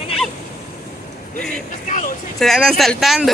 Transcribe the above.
Se andan saltando.